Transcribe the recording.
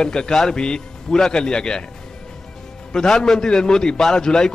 का कार्य भी पूरा कर लिया गया है। प्रधानमंत्री नरेंद्र मोदी 12 जुलाई।